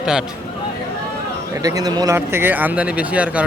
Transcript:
হাট। এটা কিন্তু মূল হাট থেকে আমদানি বেশি হওয়ার কারণে।